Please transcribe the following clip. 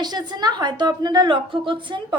এসেছে না, হয়তো আপনারা লক্ষ্য করছেন।